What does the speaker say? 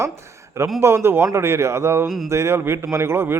ரொம்ப வந்து wanted area. அதாவது வந்து இந்த ஏரியாவில் வீட்டு மனைகளோ வீடு.